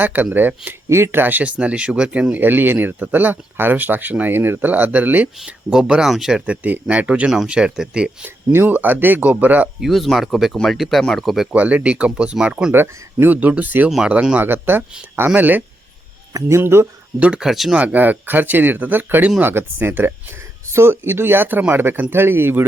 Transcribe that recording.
ಯಾಕಂದರೆ ಈ ಟ್ರ್ಯಾಶಸ್ನಲ್ಲಿ sugar cane ಎಲೆ ಏನಿರ್ತೈತಲ್ಲ, ಹಾರ್ವೆಸ್ಟ್ ಆಕ್ಷನ್ ಏನಿರುತ್ತಲ್ಲ, ಅದರಲ್ಲಿ ಗೊಬ್ಬರ ಅಂಶ ಇರ್ತೈತಿ, ನೈಟ್ರೋಜನ್ ಅಂಶ ಇರ್ತೈತಿ. ನೀವು ಅದೇ ಗೊಬ್ಬರ ಯೂಸ್ ಮಾಡ್ಕೋಬೇಕು, ಮಲ್ಟಿಪ್ಲೈ ಮಾಡ್ಕೋಬೇಕು. ಅಲ್ಲೇ ಡಿಕಂಪೋಸ್ ಮಾಡ್ಕೊಂಡ್ರೆ ನೀವು ದುಡ್ಡು ಸೇವ್ ಮಾಡ್ದಂಗೂ ಆಗತ್ತೆ. ಆಮೇಲೆ ನಿಮ್ಮದು ದುಡ್ಡು ಖರ್ಚು ಏನಿರ್ತದಲ್ಲ, ಕಡಿಮೆ ಆಗತ್ತೆ ಸ್ನೇಹಿತರೆ. ಸೊ ಇದು ಯಾವ ಥರ ಮಾಡ್ಬೇಕಂತೇಳಿ ಈ ವಿಡಿಯೋ.